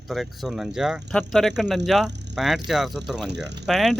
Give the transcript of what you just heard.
149 78149 65453। 65।